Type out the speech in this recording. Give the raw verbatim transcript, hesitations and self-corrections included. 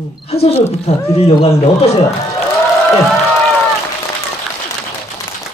한 소절 부탁드리려고 하는데 어떠세요? 네.